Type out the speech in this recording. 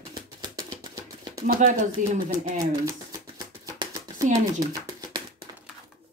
My Virgo's dealing with an Aries. What's the energy?